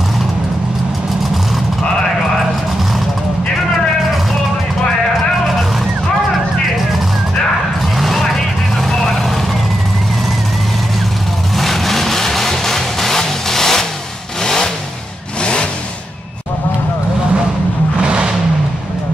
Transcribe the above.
All right, guys. Give him a round of applause on his way out. That was a solid skid. That is why he's in the final.